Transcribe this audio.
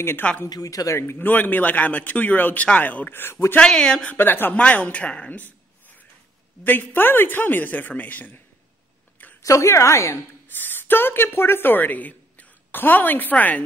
And talking to each other and ignoring me like I'm a 2-year-old child, which I am, but that's on my own terms. They finally tell me this information. So here I am, stuck in Port Authority, calling friends.